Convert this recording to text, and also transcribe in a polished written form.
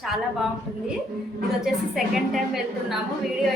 చాలా బాగుంటుంది. ఇది వచ్చేసి సెకండ్ టైం వెళ్తున్నాము. వీడియో.